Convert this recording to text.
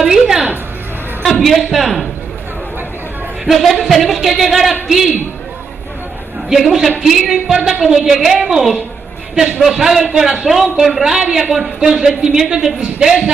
Vida, una fiesta. Nosotros tenemos que llegar aquí. Lleguemos aquí, no importa cómo lleguemos, destrozado el corazón, con rabia, con sentimientos de tristeza.